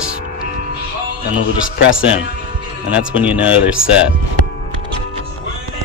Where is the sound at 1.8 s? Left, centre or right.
Left.